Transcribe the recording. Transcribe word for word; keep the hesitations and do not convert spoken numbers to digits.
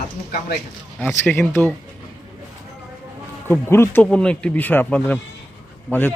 আজকে কিন্তু খুব গুরুত্বপূর্ণ একটি বিষয় আপনাদের মাঝে।